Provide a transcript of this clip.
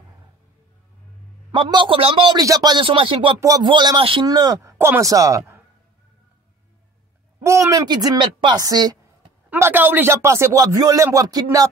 M ap ba w kòb la, m pa oblije ap pase sou machin pou w ap vòlè machin nan. Kòman sa? Bon ou menm ki di m mèt pase. M pa ka oblije ap pase pou w ap vyole m, pou w ap kidnape.